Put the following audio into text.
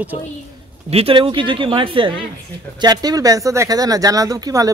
ভিতরে উকি ঝুঁকি মারছে আমি, চার টেবিল বেঞ্চও দেখা যায় না, জানালা উকি মারলে।